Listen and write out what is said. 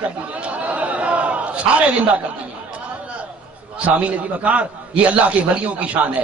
कर दिए, सारे जिंदा कर दिए। सामीन वकार, ये अल्लाह के वलियों की शान है।